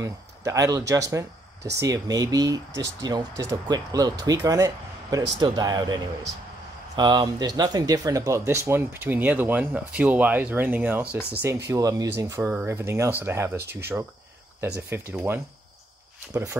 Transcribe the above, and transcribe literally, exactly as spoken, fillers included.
The idle adjustment to see if maybe just, you know, just a quick little tweak on it, but it still die out anyways. Um, there's nothing different about this one between the other one, fuel-wise or anything else. It's the same fuel I'm using for everything else that I have that's two-stroke. That's a fifty to one. But a